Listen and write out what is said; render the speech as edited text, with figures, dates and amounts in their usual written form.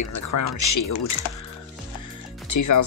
The Crown Shield.